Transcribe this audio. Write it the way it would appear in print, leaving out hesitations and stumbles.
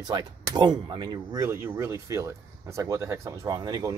It's like, boom. I mean, you really feel it. And it's like, what the heck, something's wrong. And then you go